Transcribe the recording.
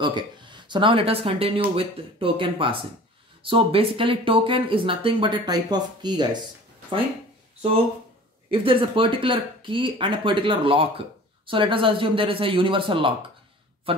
Okay, so now let us continue with token passing. So basically token is nothing but a type of key, guys. Fine. So if there is a particular key and a particular lock, so let us assume there is a universal lock. For